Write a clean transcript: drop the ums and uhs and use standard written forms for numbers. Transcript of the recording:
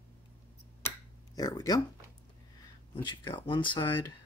There we go. Once you've got one side